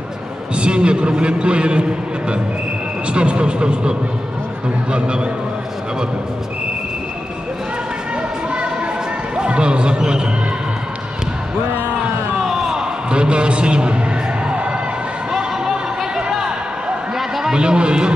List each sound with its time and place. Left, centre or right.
0.6 s a man's voice: right
4.9 s a man's voice: right
9.4 s a man's voice: right
12.4 s a sound: centre
13.1 s a sound: right
17.6 s a man's voice: right